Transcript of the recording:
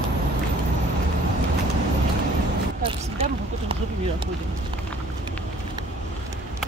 Как всегда, мы какую-то жирную ходим.